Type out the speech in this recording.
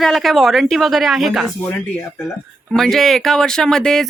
याला काय वॉरंटी वगैरे आहे का? वॉरंटी आहे आपल्याला. म्हणजे एका वर्षामध्ये.